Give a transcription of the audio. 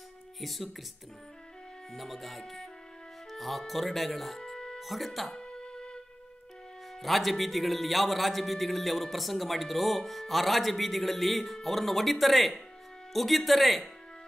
ಯೇಸು ಕ್ರಿಸ್ತನು ನಮಗಾಗಿ ಆ ಕೊರಡೆಗಳ ಹೊಡೆತ, ರಾಜಬೀದಿಗಳಲ್ಲಿ, ಯಾವ ರಾಜಬೀದಿಗಳಲ್ಲಿ ಅವರು ಪ್ರಸಂಗ ಮಾಡಿದರೋ ಆ ರಾಜಬೀದಿಗಳಲ್ಲಿ ಅವರನ್ನು ಒಡಿತಾರೆ, ಉಗಿತಾರೆ.